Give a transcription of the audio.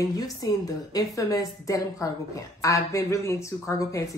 And you've seen the infamous denim cargo pants. I've been really into cargo pants.